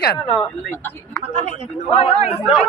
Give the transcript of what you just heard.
Kan?